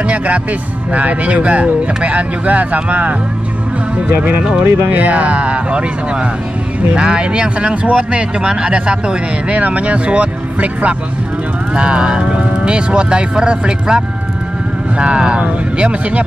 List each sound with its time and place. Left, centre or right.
0.0 s speech: right
4.4 s speech: right
4.8 s speech: right
9.6 s speech: right